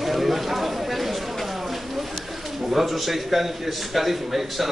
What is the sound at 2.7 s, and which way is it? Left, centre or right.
A man's voice, centre.